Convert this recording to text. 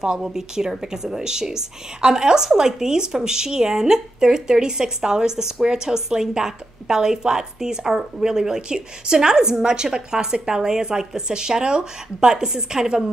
Fall will be cuter because of those shoes. I also like these from Shein. They're $36, the square toe sling back ballet flats. These are really, really cute. So not as much of a classic ballet as like the Seshetto, but this is kind of a